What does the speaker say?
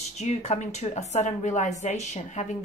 You coming to a sudden realization, having